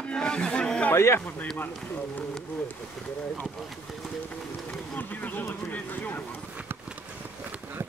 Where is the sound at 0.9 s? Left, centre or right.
Left.